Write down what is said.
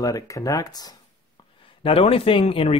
Let it connect. Now the only thing in